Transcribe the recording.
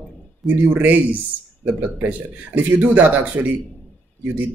will you raise the blood pressure? And if you do that, actually, you did.